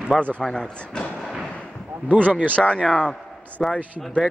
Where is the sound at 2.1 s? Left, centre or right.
Right.